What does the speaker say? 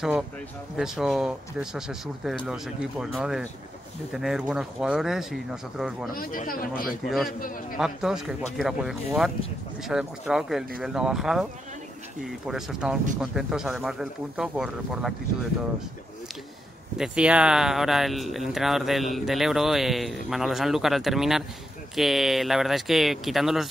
De eso se surten los equipos, ¿no? De tener buenos jugadores y nosotros, bueno, pues tenemos 22 aptos que cualquiera puede jugar y se ha demostrado que el nivel no ha bajado y por eso estamos muy contentos, además del punto, por la actitud de todos. Decía ahora el entrenador del Ebro, Manolo Sanlúcar, al terminar, que la verdad es que quitando los